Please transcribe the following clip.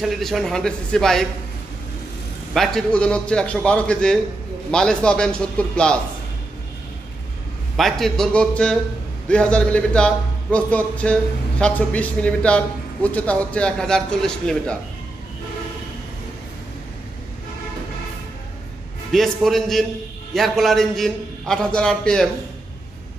Edition 100 CC bike. বাইকটির ওজন হচ্ছে 112 কেজি, মাইলেজ পাবেন 70 প্লাস। বাইকটির দৈর্ঘ্য হচ্ছে 2000 মিলিমিটার, প্রস্থ হচ্ছে 720 মিলিমিটার, উচ্চতা হচ্ছে 1040 millimetre. BS4 engine, air cooler engine, 8000 RPM।